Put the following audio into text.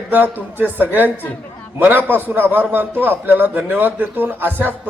एकदा तुमचे सगळ्यांचे मनापासून आभार मानतो, आपल्याला धन्यवाद देतो. अशाच.